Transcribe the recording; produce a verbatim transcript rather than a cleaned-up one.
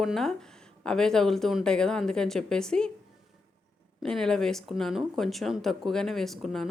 ఉన్నా అవే తగులుతూ ఉంటాయి కదా, అందుకని చెప్పేసి నేను ఇలా వేసుకున్నాను. కొంచెం తక్కువగానే వేసుకున్నాను.